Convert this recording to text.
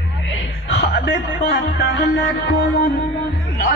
अरे पता ना कौन।